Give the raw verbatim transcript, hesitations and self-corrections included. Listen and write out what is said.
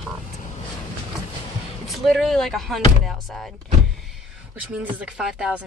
Hot. It's literally like a hundred outside, which means it's like five thousand.